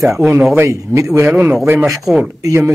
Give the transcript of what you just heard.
Uu noqday mid wehel u noqday mashquul iyo.